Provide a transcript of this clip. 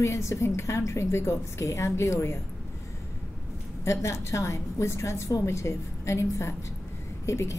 Experience of encountering Vygotsky and Luria at that time was transformative, and in fact, it became